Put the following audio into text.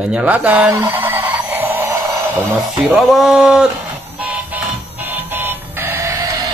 Nyalakan. Formasi robot.